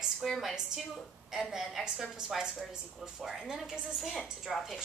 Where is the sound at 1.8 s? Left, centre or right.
Centre.